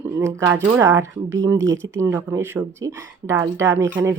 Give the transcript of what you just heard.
গাজর আর বিম দিয়েছি, 3 রকমের সবজি। ডালটা আমি এখানে।